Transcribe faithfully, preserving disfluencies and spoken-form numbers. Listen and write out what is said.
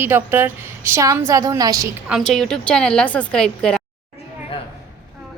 Doctor Shyam Jadhav, Nashik. आमच्या YouTube चॅनलला subscribe करा.